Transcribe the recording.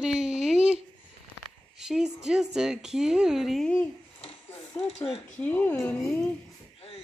She's just a cutie. Such a cutie.